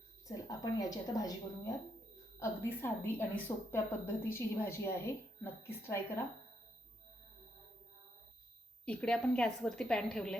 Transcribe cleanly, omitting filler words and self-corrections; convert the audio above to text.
चल आपण याची आता भाजी बनवूयात. अगदी साधी आणि सोप्या पद्धतीची ही भाजी आहे, नक्कीच ट्राय करा. इकडे आपण गॅसवरती पॅन ठेवलं आहे.